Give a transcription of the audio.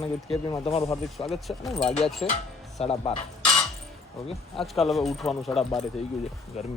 With કેપીમાં તમારું હાર્દિક સ્વાગત છે અને વાગ્યા છે 12:30. ઓકે, આજકાલ હવે ઉઠવાનું 12:30 થઈ ગયું છે. ગરમી.